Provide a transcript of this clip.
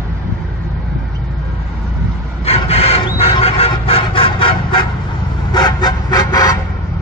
(no speech)